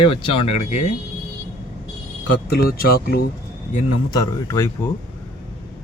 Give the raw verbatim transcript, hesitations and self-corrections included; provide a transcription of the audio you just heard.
వచ్చామండి ఇక్కడికి. కత్తులు, చాకులు ఇవన్నీ అమ్ముతారు ఇటువైపు.